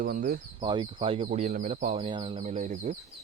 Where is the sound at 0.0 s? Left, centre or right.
Right.